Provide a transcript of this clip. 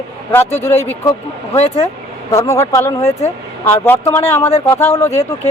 রাজ্য জুড়ে এই বিক্ষোভ হয়েছে, ধর্মঘট পালন হয়েছে। আর বর্তমানে আমাদের কথা হলো, যেহেতু।